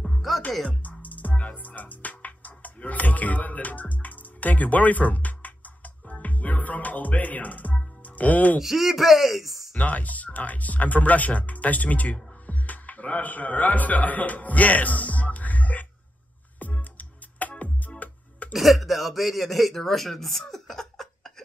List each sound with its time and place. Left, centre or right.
0.3 s music: centre
0.7 s music: left
8.2 s speech: left
8.5 s speech: centre
9.8 s speech: left
16.5 s music: left
18.5 s speech: centre